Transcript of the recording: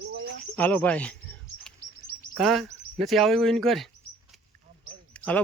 હાલો ભાઈ, કાં નથી આવે એવું ઇન કર. હાલો.